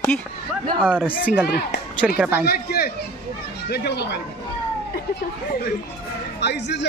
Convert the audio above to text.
की और सिंगल चोरी कर पाएंगे।